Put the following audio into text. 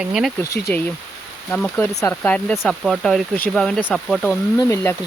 എങ്ങനെ കൃഷി ചെയ്യും? നമുക്കൊരു സർക്കാരിന്റെ സപ്പോർട്ടോ ഒരു കൃഷിഭവന്റെ സപ്പോർട്ടോ ഒന്നുമില്ല.